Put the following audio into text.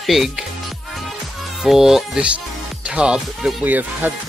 big for this tub that we have had